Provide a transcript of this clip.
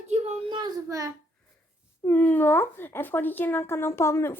Prawdziwą nazwę. No, wchodzicie na kanał Paweł.